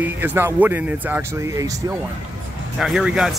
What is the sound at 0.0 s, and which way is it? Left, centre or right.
Speech, centre.